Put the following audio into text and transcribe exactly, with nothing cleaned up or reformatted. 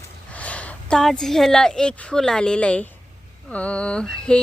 तर आज ह्याला एक फुल आलेलं आहे. अं, हे.